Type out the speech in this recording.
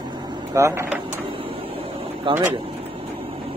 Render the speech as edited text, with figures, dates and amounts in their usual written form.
का काम है क्या?